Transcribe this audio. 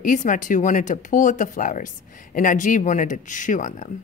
Ismatu wanted to pull at the flowers, and Najib wanted to chew on them.